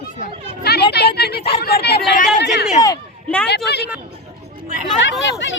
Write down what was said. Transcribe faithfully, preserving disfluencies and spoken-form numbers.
Blood వచ్చింది sir, కొడితే blood వచ్చింది. నా చూసి.